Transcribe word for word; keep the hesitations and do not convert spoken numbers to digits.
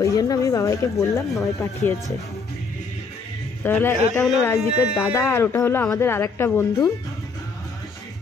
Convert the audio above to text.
ওই জন্য আমি বাবাইকে বললাম, বাবাই পাঠিয়েছে। তাহলে এটা হলো রাজদীপের দাদা, আর ওটা হলো আমাদের আরেকটা বন্ধু।